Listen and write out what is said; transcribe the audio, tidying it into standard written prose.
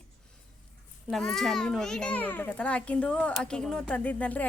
ನಮ್ಮ ಜಾನ್ವಿ ನೋಡ್ರಿ ಹೆಂಗೆ ನೋಡ್ಲಿಕತ್ತಾರ. ಆಕಿಂದು ಆಕಿಗೂ ತಂದಿದ್ನಲ್ರಿ.